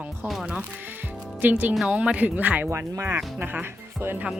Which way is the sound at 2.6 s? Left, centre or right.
Right.